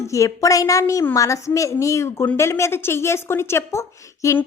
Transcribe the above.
ఎప్పుడైనా నీ మనసు నీ గుండెల మీద చెయ్యేసుకుని చెప్పు.